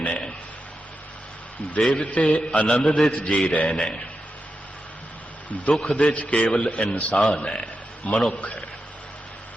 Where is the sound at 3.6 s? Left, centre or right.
Centre.